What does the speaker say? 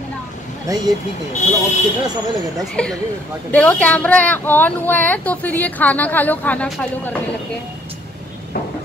नहीं, ये ठीक नहीं है। चलो अब कितना समय लगेगा? 10 मिनट लगेगा। देखो कैमरा ऑन हुआ है तो फिर ये खाना खा लो खाना खा लो करने लग गए।